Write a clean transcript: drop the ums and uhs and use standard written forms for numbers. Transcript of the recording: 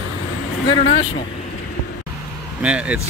It's international. Man, it's